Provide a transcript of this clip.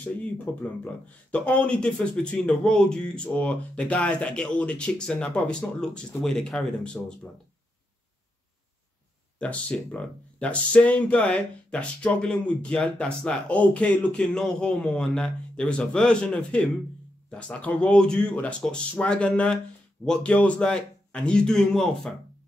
So you problem, blood. The only difference between the road youths or the guys that get all the chicks and that, bruv, it's not looks, it's the way they carry themselves, blood. That's it, blood. That same guy that's struggling with gyal, that's like okay looking, no homo on that. There is a version of him that's like a road youth or that's got swag and that, what girls like, and he's doing well, fam.